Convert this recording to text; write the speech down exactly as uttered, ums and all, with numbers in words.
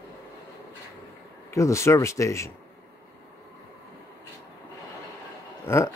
Go to the service station. Uh,